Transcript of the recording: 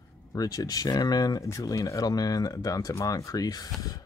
Richard Sherman, Julian Edelman, Donte Moncrief.